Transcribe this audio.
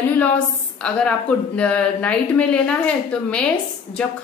cellulose अगर आपको night में लेना है तो मैं जब